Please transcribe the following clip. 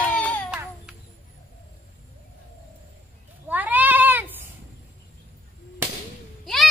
Warens.